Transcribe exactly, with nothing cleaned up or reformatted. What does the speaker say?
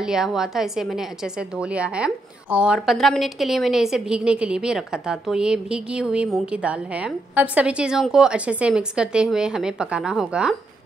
लिया हुआ था, इसे मैंने अच्छे से धो लिया है और पंद्रह मिनट के लिए मैंने इसे भीगने के लिए भी रखा था। तो ये भीगी हुई मूंग की दाल है। अब सभी चीज़ों को अच्छे से मिक्स करते हुए हमें पकाना होगा।